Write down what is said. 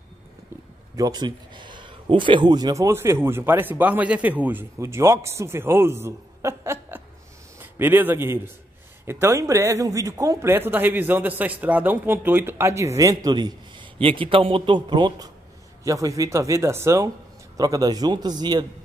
Dióxido. O ferrugem, né? O famoso ferrugem. Parece barro, mas é ferrugem. O dióxido ferroso. Beleza, guerreiros? Então, em breve, um vídeo completo da revisão dessa Strada 1.8 Adventure. E aqui tá o motor pronto. Já foi feita a vedação, troca das juntas e a